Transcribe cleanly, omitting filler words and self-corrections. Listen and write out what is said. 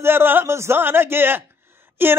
Ramızaneke.